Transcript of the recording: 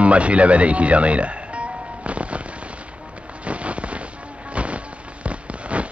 Başıyla ve de iki canıyla.